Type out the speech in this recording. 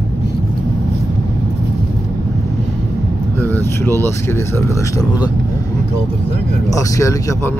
Evet, Süloğlu Askeriyesi arkadaşlar burada. Bunu kaldırdılar galiba. Askerlik yapanlar.